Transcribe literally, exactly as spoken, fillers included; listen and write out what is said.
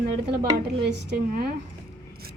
இந்த இடத்துல பாட்டில் வச்சுட்டுங்க.